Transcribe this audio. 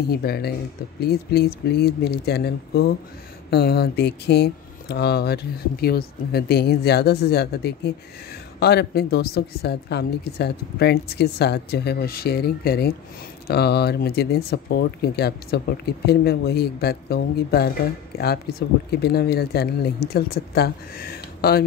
नहीं बढ़ रहे हैं। तो please please please मेरे चैनल को देखें और व्यूज़ दें, ज़्यादा से ज़्यादा देखें और अपने दोस्तों के साथ, फैमिली के साथ, फ्रेंड्स के साथ जो है वो शेयरिंग करें और मुझे दें सपोर्ट, क्योंकि आपकी सपोर्ट की, फिर मैं वही एक बात कहूँगी बार बार कि आपकी सपोर्ट के बिना मेरा चैनल नहीं चल सकता। और।